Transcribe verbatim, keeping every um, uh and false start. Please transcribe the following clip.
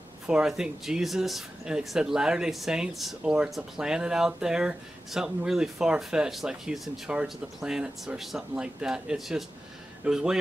For I think Jesus, and it said Latter-day Saints, or it's a planet out there, something really far-fetched, like he's in charge of the planets or something like that. It's just, it was way